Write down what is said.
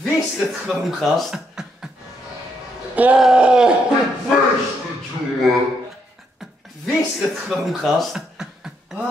Wist het gewoon, gast. Oh, ik wist het, jongen. Ik wist het gewoon, gast.